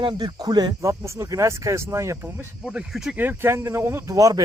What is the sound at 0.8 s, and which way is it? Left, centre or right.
Speech, right.